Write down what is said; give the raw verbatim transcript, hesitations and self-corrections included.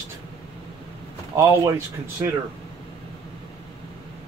Always consider.